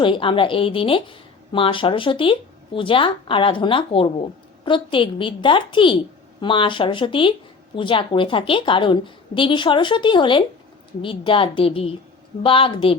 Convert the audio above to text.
আমরা এই দিনে মা সরস্বতীর পূজা আরাধনা করব। প্রত্যেক বিদ্যার্থী মা সরস্বতীর পূজা করে থাকে, কারণ দেবী সরস্বতী হলেন বিদ্যার দেবী, বাগ দেবী।